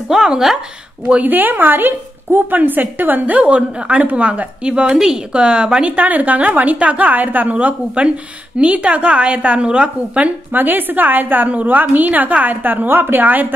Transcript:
அவங்க இதே மாதிரி கூப்பன் செட்டு வந்து அனுப்புவாங்க. இப்போ வந்து வனிதான்னு இருக்காங்கன்னா வனிதாக்கு 1600 ரூபா கூப்பன், நீதாக்கு 1600 ரூபா கூப்பன், மகேஷுக்கு 1600 ரூபா, மீனாக்கு 1600 ரூபா, அப்படி.